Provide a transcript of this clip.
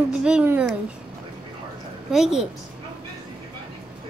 The baby noise. Make it.